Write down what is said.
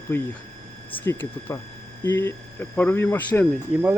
Їх. Скільки тут? І парові машини, і маленькі.